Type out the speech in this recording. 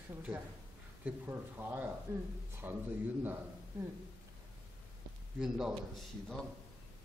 是不是？对，这普洱茶呀，产自云南，运到西藏。